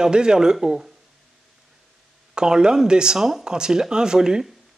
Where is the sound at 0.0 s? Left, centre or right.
Centre.